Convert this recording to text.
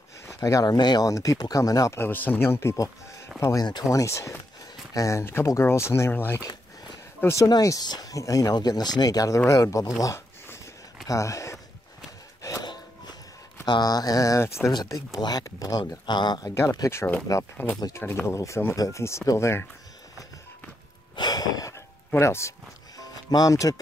I got our mail, and the people coming up, it was some young people, probably in their 20s, and a couple girls, and they were like, it was so nice, you know, getting the snake out of the road, blah, blah, blah. And there was a big black bug. I got a picture of it, but I'll probably try to get a little film of it if he's still there. What else? Mom took